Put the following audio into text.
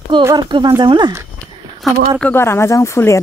अर्कोमा जाउँ ल, अब अर्को गरामा जाउँ फुल हेर्न।